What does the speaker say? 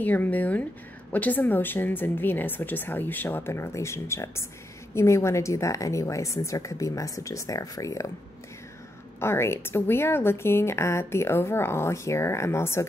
Your moon, which is emotions, and Venus, which is how you show up in relationships. You may want to do that anyway, since there could be messages there for you. All right, we are looking at the overall here. I'm also